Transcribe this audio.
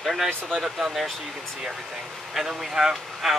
They're nice to light up down there so you can see everything. And then we have